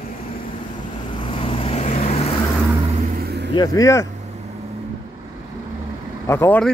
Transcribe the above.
Jetë mirë? A ka ardhi?